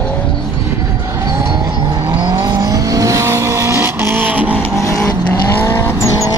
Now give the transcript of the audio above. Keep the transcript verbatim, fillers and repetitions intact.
(no speech)